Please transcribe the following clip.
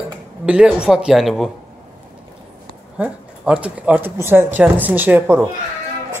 Bile ufak yani bu. He? Artık bu sen kendisini şey yapar o.